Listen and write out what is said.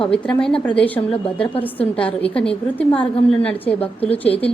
పవిత్రమైన ప్రదేశంలో భద్రపరుస్తుంటారు. ఇక నివృత్తి మార్గంలో నడిచే భక్తులు చేతులు